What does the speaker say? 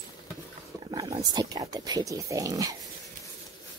Come on, let's take out the pretty thing.